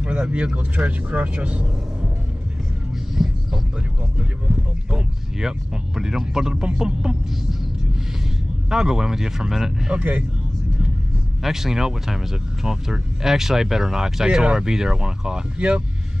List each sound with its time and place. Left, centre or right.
0.0 s speech: right
3.2 s music: centre
5.9 s speech: centre
8.6 s speech: centre
9.9 s speech: right
11.4 s speech: centre